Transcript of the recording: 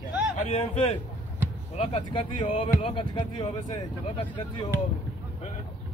Abienve. Lola katikati yobe, lola katikati yobe seche, lola katikati yobe.